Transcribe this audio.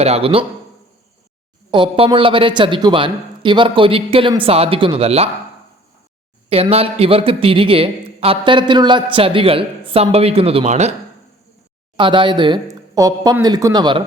ആകുന്നു. ഒപ്പമുള്ളവരെ ചതിക്കുവാൻ ഇവർക്കൊരിക്കലും സാധിക്കുന്നതല്ല. എന്നാൽ ഇവർക്ക് തിരികെ അത്തരത്തിലുള്ള ചതികൾ സംഭവിക്കുന്നതുമാണ്. അതായത് ഒപ്പം നിൽക്കുന്നവർ.